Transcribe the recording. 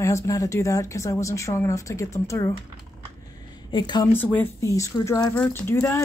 My husband had to do that because I wasn't strong enough to get them through. It comes with the screwdriver to do that.